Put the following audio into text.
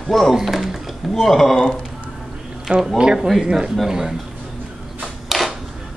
Whoa! Whoa! Whoa, Oh, careful. Hey, not the metal end.